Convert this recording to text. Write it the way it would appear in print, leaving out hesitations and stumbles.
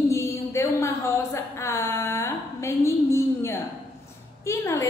Menininho deu uma rosa à menininha. E na letra